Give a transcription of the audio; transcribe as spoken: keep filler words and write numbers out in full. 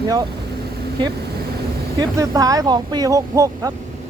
เดี๋ยว คลิป คลิปสุดท้ายของปี หกสิบหก ครับ